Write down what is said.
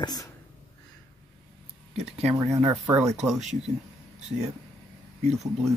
Get the camera down there fairly close, you can see it. Beautiful blue.